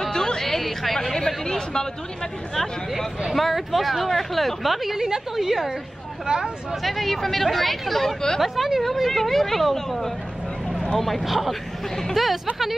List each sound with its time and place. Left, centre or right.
0.0 s music: centre
1.1 s a sound: centre
3.3 s speech: centre